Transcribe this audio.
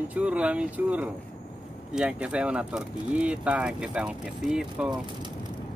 Un churro, dame un churro. Y aunque sea una tortillita, aunque sea un quesito.